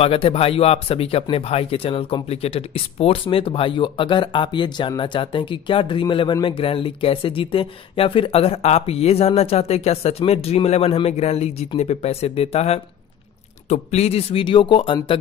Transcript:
स्वागत है भाइयों आप सभी के अपने भाई के channel complicated sports में। तो भाइयों अगर आप ये जानना चाहते हैं कि क्या ड्रीम 11 में ग्रैंड लीग कैसे जीते, या फिर अगर आप ये जानना चाहते हैं क्या सच में ड्रीम 11 हमें ग्रैंड लीग जीतने पे पैसे देता है, तो प्लीज इस वीडियो को अंत तक।